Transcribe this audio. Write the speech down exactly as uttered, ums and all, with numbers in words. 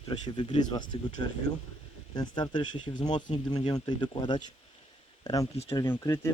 Która się wygryzła z tego czerwiu. Ten starter jeszcze się wzmocni, gdy będziemy tutaj dokładać ramki z czerwiem krytym.